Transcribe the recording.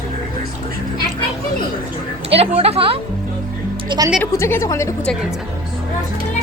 এটা পুরোটা খাওয়া, এখান দিয়ে একটু খুঁজে খেয়েছে, ওখান দিয়ে একটু খুঁজে খেয়েছে।